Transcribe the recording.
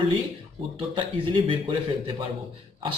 করলেই উত্তরটা ইজিলি বের করে ফেলতে পারবো।